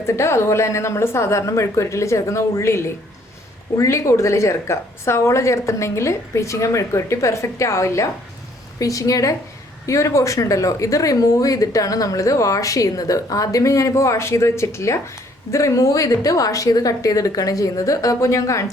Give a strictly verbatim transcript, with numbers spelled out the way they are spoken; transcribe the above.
ചേർത്തിട്ട് അതുപോലെ തന്നെ നമ്മൾ സാധാരണ മെഴുക്കുവരട്ടിൽ ചേർക്കുന്ന ഉള്ളിയില്ലേ, ഉള്ളി കൂടുതൽ ചേർക്കുക. സവോള ചേർത്തിട്ടുണ്ടെങ്കിൽ പീച്ചിങ്ങ മെഴുക്കുവരട്ടി പെർഫെക്റ്റ് ആവില്ല. പീച്ചിങ്ങയുടെ ഈ ഒരു പോർഷൻ ഉണ്ടല്ലോ, ഇത് റിമൂവ് ചെയ്തിട്ടാണ് നമ്മളിത് വാഷ് ചെയ്യുന്നത്. ആദ്യമേ ഞാനിപ്പോൾ വാഷ് ചെയ്ത് വെച്ചിട്ടില്ല. ഇത് റിമൂവ് ചെയ്തിട്ട് വാഷ് ചെയ്ത് കട്ട് ചെയ്തെടുക്കുകയാണ് ചെയ്യുന്നത്. അതപ്പോൾ ഞാൻ കാണിച്ചു.